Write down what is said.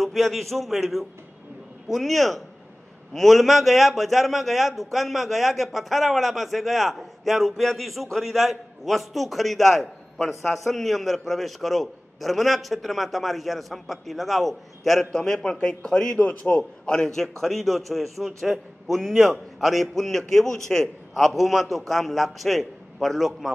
રૂપિયાથી શું મેળવ્યું? પુણ્ય. મોલમાં ગયા, બજારમાં ગયા, દુકાનમાં ગયા કે પથારાવાળા પાસે ગયા, ત્યાં રૂપિયાથી શું ખરીદાય? વસ્તુ ખરીદાય. પણ શાસનની અંદર પ્રવેશ કરો, ધર્મના ક્ષેત્રમાં તમારી જ્યારે સંપત્તિ લગાવો ત્યારે તમે પણ કંઈક ખરીદો છો, અને જે ખરીદો છો એ શું છે? પુણ્ય. અને એ પુણ્ય કેવું છે? આભુમાં તો કામ લાગશે, પરલોકમાં.